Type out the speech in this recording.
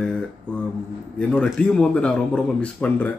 என்னோட டீம் வந்து நான் ரொம்ப ரொம்ப மிஸ் பண்ணுறேன்.